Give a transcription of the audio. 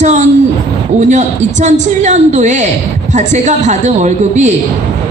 2005년, 2007년도에 제가 받은 월급이